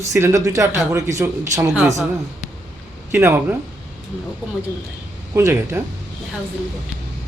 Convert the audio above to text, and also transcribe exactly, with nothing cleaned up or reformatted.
Cylinder দুইটা আর ঠাকুরের কিছু সামগ্রী আছে না? কি নাম আপনার? উপমজুমদার। কোন জায়গায় এটা? Housing board.